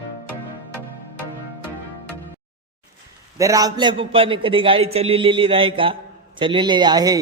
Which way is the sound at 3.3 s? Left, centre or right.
Centre.